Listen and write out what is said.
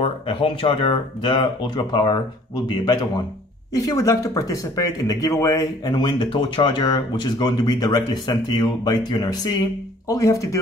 A home charger, the Ultra Power will be a better one. If you would like to participate in the giveaway and win the Torch charger, which is going to be directly sent to you by TuneRC, all you have to do